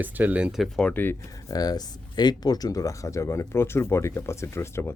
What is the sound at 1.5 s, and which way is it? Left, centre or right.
Speech, left.